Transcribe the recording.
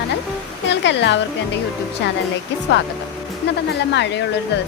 നിങ്ങൾക്ക് എല്ലാവർക്കും എന്റെ യൂട്യൂബ് ചാനലിലേക്ക് സ്വാഗതം. ഇന്നിപ്പം നല്ല മഴയുള്ളൊരു ദിവസമാണ്.